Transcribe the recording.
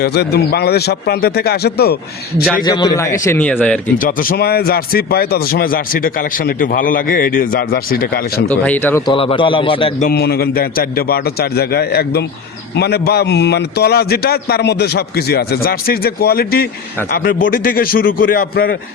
একদম বাংলাদেশ সব প্রান্ত থেকে আসে তো, সেই যার যেমন লাগে ক্ষেত্রে, হ্যাঁ, সে নিয়ে যায় আর কি। যত সময় জার্সি পায় তত সময় জার্সিটা কালেকশন একটু ভালো লাগে, এই জার্সিটা কালেকশন। তো ভাই এটারও তলা বাট তলা বাট একদম মনে করেন দেখেন চারটে বারোটা চার জায়গায় একদম মানে মানে তলা যেটা তার মধ্যে সবকিছু আছে। জার্সির যে কোয়ালিটি, আপনার বডি থেকে শুরু করে আপনার।